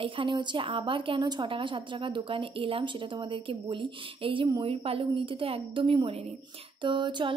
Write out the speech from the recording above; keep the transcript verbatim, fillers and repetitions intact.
এখানে হচ্ছে আবার কেন ছ টাকা সাত টাকা দোকানে এলাম সেটা তোমাদেরকে বলি। এই যে ময়ূর পালক নিতে তো একদমই মনে নেই। তো চলো।